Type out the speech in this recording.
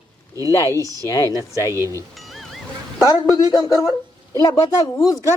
ઇલા ઈ શ્યાય નથી જાય એવી. તારે જ બધું કામ કરવાનું? એટલે બધા હું જ.